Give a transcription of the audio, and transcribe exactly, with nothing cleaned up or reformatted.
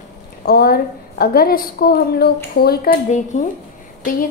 और अगर इसको हम लोग खोल कर देखें तो ये।